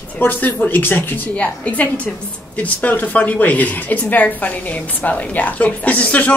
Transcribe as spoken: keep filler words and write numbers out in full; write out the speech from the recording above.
What's the what, executive? Yeah, executives. It's spelled a funny way, isn't it? It's a very funny name spelling, yeah. So exactly. Is this